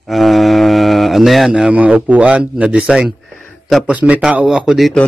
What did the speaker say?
Ano yan, mga upuan na design. Tapos may tao ako dito.